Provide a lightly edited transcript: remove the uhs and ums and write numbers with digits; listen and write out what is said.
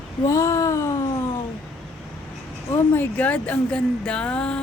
Wow! Oh my God, ang ganda!